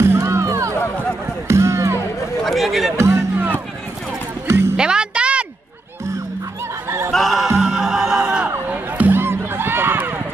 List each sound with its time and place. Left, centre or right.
0.2 s music: right
2.4 s chatter: centre
3.0 s music: right
4.5 s music: right
4.7 s music: centre
7.1 s music: centre
8.5 s run: right